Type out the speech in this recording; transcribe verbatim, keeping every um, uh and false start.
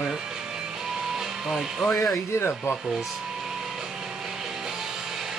Like, oh yeah, he did have buckles.